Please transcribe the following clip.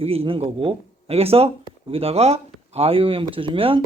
여기 있는 거고. 알겠어? 여기다가 ion 붙여주면.